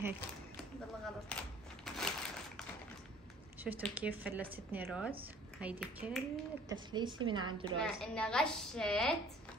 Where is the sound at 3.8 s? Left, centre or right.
Centre.